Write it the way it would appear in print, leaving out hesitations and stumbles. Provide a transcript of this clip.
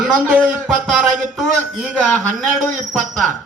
11:26 ಆಗಿತ್ತು, ಈಗ 12:26.